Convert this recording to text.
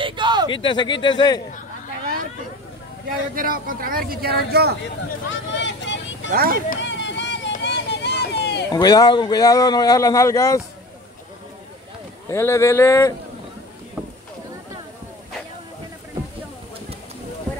Quítese, quítese. Ya, yo quiero contra Berky, quiero ir yo. ¿Ah? Con cuidado, no voy a dar las nalgas. Dele, dele.